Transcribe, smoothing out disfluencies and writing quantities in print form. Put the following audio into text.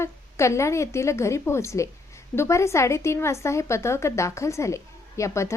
कल्याण येथील घरी पोहोचले. दुपारी 3:30 वाजता हे पथक दाखल झाले. या पथक.